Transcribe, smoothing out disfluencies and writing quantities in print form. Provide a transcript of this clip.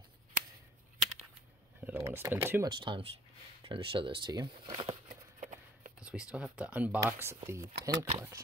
I don't want to spend too much time trying to show those to you, because we still have to unbox the pin collection.